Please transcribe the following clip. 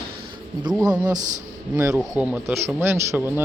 Друга у нас нерухома, та що менша, вона.